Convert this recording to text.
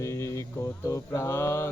কত প্রাণ।